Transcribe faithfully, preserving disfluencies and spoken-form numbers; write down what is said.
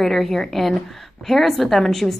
Here in Paris with them, and she was